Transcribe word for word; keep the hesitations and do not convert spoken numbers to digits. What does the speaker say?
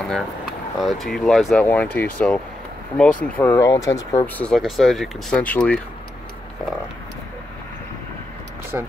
There uh, to utilize that warranty. So for most and for all intents and purposes, like I said, you can essentially uh,